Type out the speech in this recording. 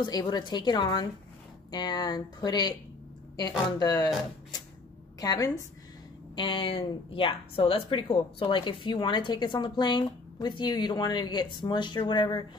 Was able to take it on and put it on the cabins, and yeah, so that's pretty cool. So like if you want to take this on the plane with you, you don't want it to get smushed or whatever,